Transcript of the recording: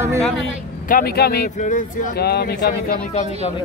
Cami, Cami, Cami. Cami, Cami, Cami, Cami, Cami.